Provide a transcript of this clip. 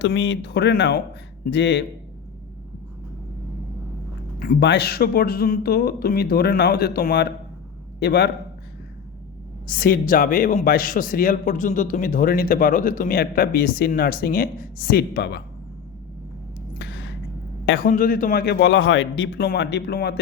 তুমি ধরে নাও যে 2200 পর্যন্ত তুমি ধরে নাও যে তোমার এবার সিট যাবে এবং 2200 সিরিয়াল পর্যন্ত তুমি ধরে নিতে পারো যে তুমি একটা বিএসসি নার্সিংয়ে সিট পাবা। এখন যদি তোমাকে বলা হয় ডিপ্লোমাতে।